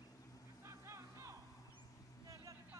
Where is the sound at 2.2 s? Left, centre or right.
Right.